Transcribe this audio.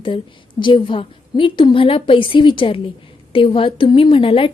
तर जेव्हा मी तुम्हाला पैसे विचारले तेव्हा तुम्ही म्हणाला.